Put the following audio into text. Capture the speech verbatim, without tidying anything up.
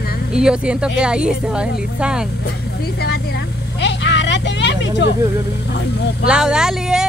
Y yo siento que ahí se va a deslizar. Sí, se va a tirar. ¡Ey, agárrate bien, bicho! Ay, no, la Odali, eh.